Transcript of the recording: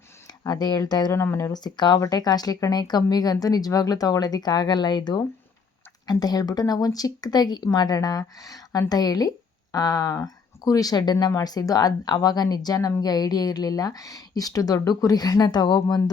ಅದೇ ಹೇಳ್ತಾಯಿದ್ರು ನಮ್ಮ ಮನೆಯವರು, ಸಿಕ್ಕಾಪಟ್ಟೆ ಕಾಸ್ಟ್ಲಿ ಕಣೆ, ಕಮ್ಮಿಗಂತೂ ನಿಜವಾಗ್ಲೂ ತೊಗೊಳೋದಕ್ಕಾಗಲ್ಲ ಇದು ಅಂತ ಹೇಳ್ಬಿಟ್ಟು ನಾವು ಒಂದು ಚಿಕ್ಕದಾಗಿ ಮಾಡೋಣ ಅಂತ ಹೇಳಿ ಕುರಿ ಶೆಡ್ಡನ್ನು ಮಾಡಿಸಿದ್ದು. ಅದು ಆವಾಗ ನಿಜ ನಮಗೆ ಐಡಿಯಾ ಇರಲಿಲ್ಲ, ಇಷ್ಟು ದೊಡ್ಡ ಕುರಿಗಳನ್ನ ತೊಗೊಂಬಂದು.